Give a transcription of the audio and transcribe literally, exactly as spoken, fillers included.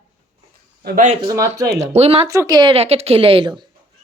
আমি বাইরে তো মাত্র এলাম। ওই মাত্র কে র্যাকেট খেলে এলো।